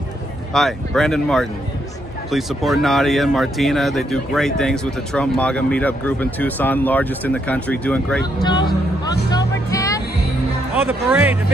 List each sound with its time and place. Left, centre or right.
0.5 s speech: centre
8.4 s speech: centre
9.3 s music: centre
10.8 s speech: centre